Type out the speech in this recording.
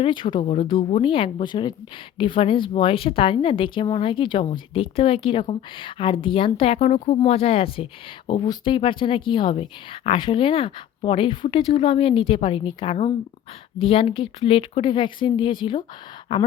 ছোটো বড় দু বোনই এক বছরের ডিফারেন্স বয়সে, তাই না দেখে মনে হয় কি যমজ, দেখতেও একই রকম। আর দিয়ান তো এখনও খুব মজায় আছে, ও বুঝতেই পারছে না কি হবে। আসলে না পরের ফুটেজগুলো আমি আর নিতে পারিনি, কারণ দিয়ানকে একটু লেট করে ভ্যাকসিন দিয়েছিল। আমরা।